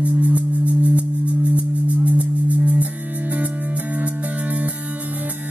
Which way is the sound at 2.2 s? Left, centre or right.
Right.